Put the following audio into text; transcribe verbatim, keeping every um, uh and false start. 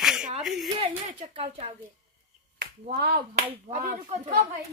अभी ये ये चक्का उचाओगे। वाह भाई वाह, अभी रुको थोड़ा। भाई।